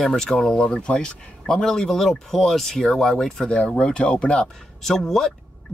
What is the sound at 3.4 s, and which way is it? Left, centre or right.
Speech, left.